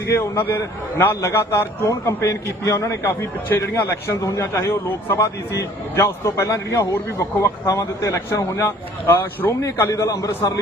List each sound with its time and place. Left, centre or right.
0.1 s a man's voice: left
1.9 s a man's voice: left